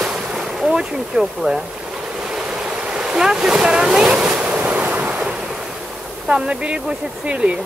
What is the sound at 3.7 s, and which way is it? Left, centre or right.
Waves, centre.